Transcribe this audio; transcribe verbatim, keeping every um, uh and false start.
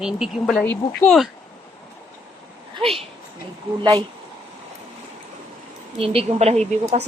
Nindig yung balahibo ko. Ay, may gulay. Nindig yung balahibo ko kasi.